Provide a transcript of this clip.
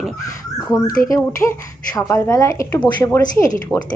ঘুম থেকে উঠে সকালবেলা একটু বসে পড়েছি এডিট করতে।